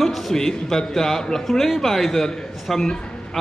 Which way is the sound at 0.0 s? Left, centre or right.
Centre.